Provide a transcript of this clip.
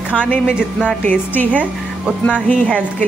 खाने में जितना टेस्टी है उतना ही हेल्थ के।